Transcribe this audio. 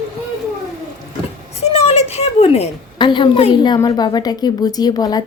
Sinä olet hevonen. আলহামদুলিল্লাহ, আমার বাবাটাকে বুঝিয়ে বলাতে।